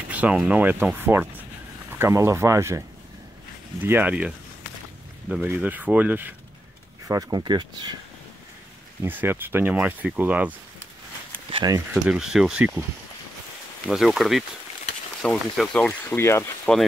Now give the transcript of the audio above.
Pressão não é tão forte porque há uma lavagem diária da maioria das folhas e faz com que estes insetos tenham mais dificuldade em fazer o seu ciclo. Mas eu acredito que são os insetos auxiliares que podem